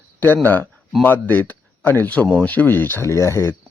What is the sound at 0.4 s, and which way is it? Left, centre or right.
A man's voice, left.